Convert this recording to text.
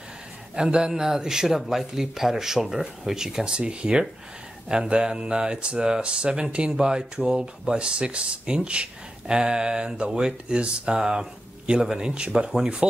And then it should have lightly padded shoulder, which you can see here. And then it's 17 by 12 by 6 inch, and the weight is 11 inch. But when you fold